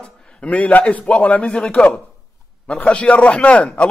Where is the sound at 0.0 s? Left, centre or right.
Centre.